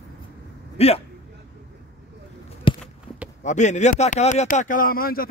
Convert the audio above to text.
Via. Va bene, riattaccala, riattaccala, mangia.